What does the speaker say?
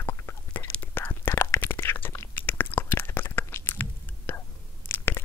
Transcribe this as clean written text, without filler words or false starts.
Voilà, c'est pour ça que.